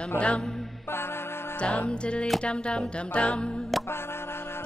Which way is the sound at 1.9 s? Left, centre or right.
Left.